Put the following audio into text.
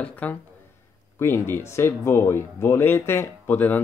Elkan. Quindi se voi volete potete andare.